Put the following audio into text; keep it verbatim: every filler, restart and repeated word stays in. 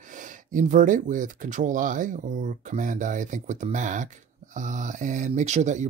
Invert it with Control I or Command I, I think, with the Mac, uh, and make sure that your